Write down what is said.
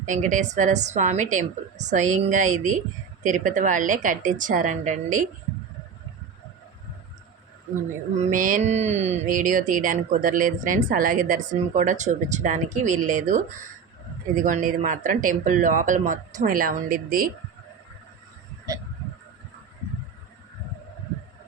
వెంకటేశ్వర స్వామి temple స్వయంగా ఇది తిరుపతి వాళ్ళే కట్టించారంటండి. మెయిన్ వీడియో తీయడానికి కుదరలేదు ఫ్రెండ్స్, అలాగే దర్శనం కూడా చూపించడానికి వీల్లేదు. ఇదిగోండి, ఇది మాత్రం టెంపుల్ లోపల మొత్తం ఇలా ఉండిద్ది.